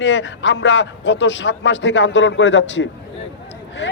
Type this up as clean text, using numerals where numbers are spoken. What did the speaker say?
নিয়ে আমরা গত 7 মাস থেকে আন্দোলন করে যাচ্ছি।